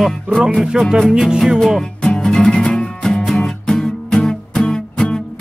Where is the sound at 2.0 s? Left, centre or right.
Centre.